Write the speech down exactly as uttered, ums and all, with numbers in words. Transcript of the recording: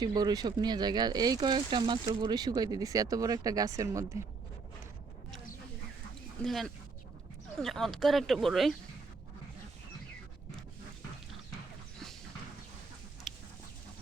বড়ই সব নিয়ে যায়। এই কয়েকটা মাত্র বড়ই শুকাইতে দিছি এত বড় একটা গাছের মধ্যে। দেখেন চমৎকার একটা বড়ই।